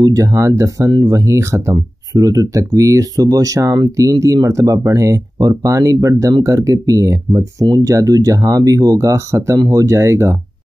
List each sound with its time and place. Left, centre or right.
0.0 s speech: right